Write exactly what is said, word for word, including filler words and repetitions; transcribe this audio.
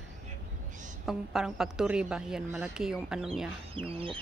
Pang, parang factory ba? Yan, malaki yung ano niya, yung.